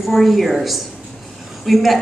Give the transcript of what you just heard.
4 years. We met.